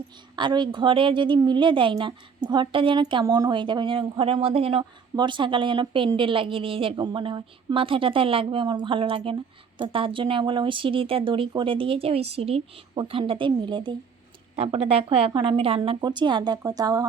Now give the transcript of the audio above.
আর ওই ঘরে যদি মিলে দেয় না, ঘরটা যেন কেমন হয়ে যাবে, যেন ঘরের মধ্যে যেন বর্ষাকালে যেন প্যান্ডেল লাগিয়ে দিয়েছে এরকম মনে হয়, মাথায় টাথায় লাগবে, আমার ভালো লাগে না। তো তার জন্য আমি বললাম ওই সিঁড়িতে দড়ি করে দিয়েছে, ওই সিঁড়ির ওখানটাতেই মিলে দিই। তারপরে দেখো এখন আমি রান্না করছি, আর দেখো তাও।